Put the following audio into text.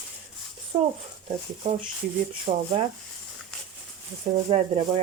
psów, takie kości wieprzowe. Ja sobie rozedrę, bo